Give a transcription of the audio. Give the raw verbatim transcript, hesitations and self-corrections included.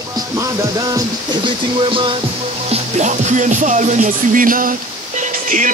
Madder than everything we mad. Black rain fall when you see we not. Still.